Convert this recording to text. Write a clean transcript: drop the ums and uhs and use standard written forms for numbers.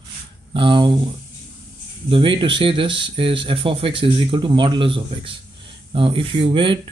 Now the way to say this is f of x is equal to modulus of x. Now if you were